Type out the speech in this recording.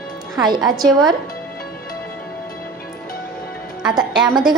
हाय आचेवर. आता यामध्ये.